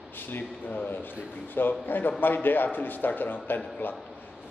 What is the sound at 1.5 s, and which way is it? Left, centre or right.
A man's voice, left.